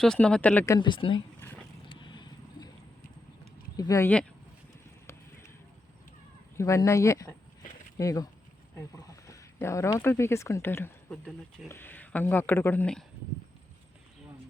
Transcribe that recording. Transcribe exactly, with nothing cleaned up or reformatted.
చూస్తున్నావా, తెల్లగా కనిపిస్తున్నాయి. ఇవి అయ్యే, ఇవన్నీ అయ్యే. ఇగో ఎవరో ఒకరు పీకేసుకుంటారు. అంగో అక్కడ కూడా ఉన్నాయి.